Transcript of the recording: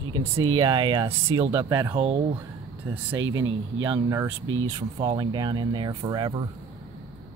You can see I sealed up that hole to save any young nurse bees from falling down in there forever.